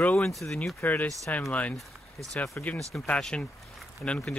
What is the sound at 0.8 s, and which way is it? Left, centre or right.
Speech, left.